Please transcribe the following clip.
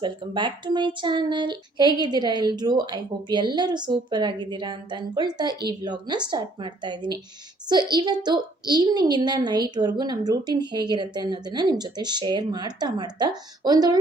Welcome back to my channel. ಹೇಗಿದ್ದೀರಾ ಎಲ್ಲರೂ? I hope ಎಲ್ಲರೂ ಸೂಪರ್ ಆಗಿದ್ದೀರಾ ಅಂತ ಅಂದ್ಕೊಳ್ತಾ ಈ ವ್ಲಾಗ್ನ ಸ್ಟಾರ್ಟ್ ಮಾಡ್ತಾ ಇದ್ದೀನಿ. ಸೊ ಇವತ್ತು ಈವ್ನಿಂಗಿಂದ ನೈಟ್ವರೆಗೂ ನಮ್ಮ ರೂಟೀನ್ ಹೇಗಿರುತ್ತೆ ಅನ್ನೋದನ್ನು ನಿಮ್ಮ ಜೊತೆ ಶೇರ್ ಮಾಡ್ತಾ ಮಾಡ್ತಾ ಒಂದೊಳ್ಳೆ.